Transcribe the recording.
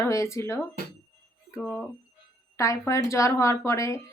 হয়েছিল। তো টাইফয়েড জ্বর হওয়ার পরে।